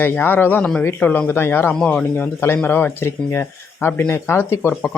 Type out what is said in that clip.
யாரோ தான் நம்ம வீட்டில் உள்ளவங்க தான் யாரோ அம்மாவை நீங்கள் வந்து தலைமறைவாக வச்சுருக்கீங்க அப்படின்னு கார்த்திக் ஒரு பக்கம்.